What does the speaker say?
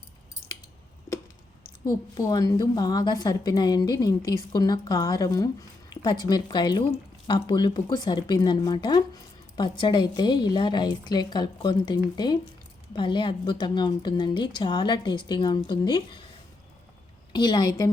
ఉప్పు అందు బాగా సరిపోయినాయండి. నేను తీసుకున్న కారము, పచ్చిమిరపకాయలు ఆ పులుపుకు సరిపోయిందనమాట. పచ్చడి అయితే ఇలా రైస్లే కలుపుకొని తింటే భలే అద్భుతంగా ఉంటుందండి, చాలా టేస్టీగా ఉంటుంది. ఇలా అయితే.